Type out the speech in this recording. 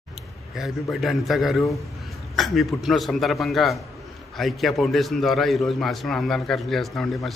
Happy birthday Anitha గారు. మీ పుట్టినరోజు సందర్భంగా ఐక్య ఫౌండేషన్ ద్వారా ఈరోజు మా ఆశ్రమం అన్నదాన కార్యక్రమం చేస్తున్నామండి. మా.